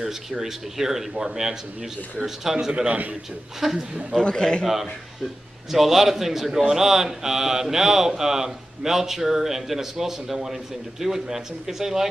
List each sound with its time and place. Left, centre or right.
0.0 s a man's voice: centre
2.9 s a man's voice: right
3.6 s a man's voice: centre
4.2 s a man's voice: left
5.7 s a man's voice: centre